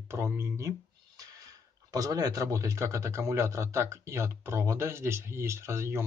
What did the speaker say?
Pro Mini. Позволяет работать как от аккумулятора, так и от провода. Здесь есть разъем.